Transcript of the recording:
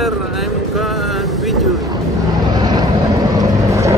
I'm video.